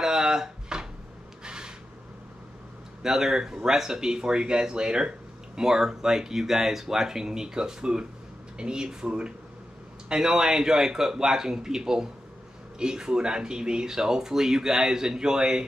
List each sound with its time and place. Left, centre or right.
0.0 s drawer open or close: centre
1.4 s a sound: centre
3.0 s speech: centre